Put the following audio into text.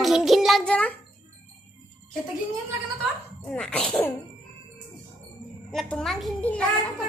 ঘিন ঘিন লাগছে না? খেতে ঘিন ঘিন লাগে না তোর? না না, তোমার ঘিন ঘিন লাগে না তো?